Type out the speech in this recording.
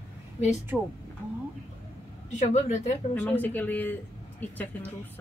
Wis. Coba. Dicoba berarti kan Memang sikile Icek yang rusak.